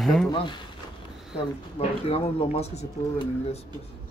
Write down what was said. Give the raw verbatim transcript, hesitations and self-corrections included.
Peatonal. O sea, lo retiramos lo más que se pudo del ingreso, pues.